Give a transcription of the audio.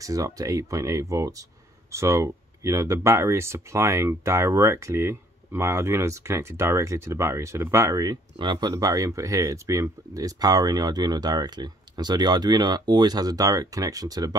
Is up to 8.8 volts. So, you know, the battery is supplying directly, my Arduino is connected directly to the battery. So the battery, when I put the battery input here, it's powering the Arduino directly. And so the Arduino always has a direct connection to the